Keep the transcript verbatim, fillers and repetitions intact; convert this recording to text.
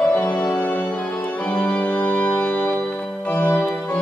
(no speech)